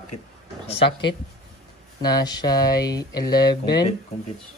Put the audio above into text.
Socket na siya 11. Complete.